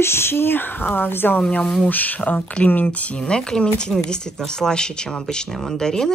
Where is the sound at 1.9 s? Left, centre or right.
Left.